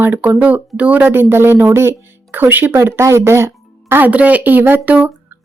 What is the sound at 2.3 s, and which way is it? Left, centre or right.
Speech, right.